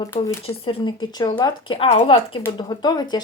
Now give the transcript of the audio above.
Готові чи сирники, чи оладки. А, оладки буду готувати. Я.